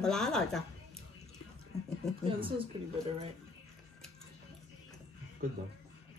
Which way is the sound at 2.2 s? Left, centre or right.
Centre.